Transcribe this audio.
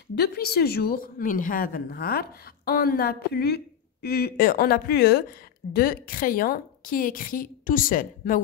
Depuis ce jour, من هذا النهار, on n'a plus eu de crayon qui écrit tout seul. ما.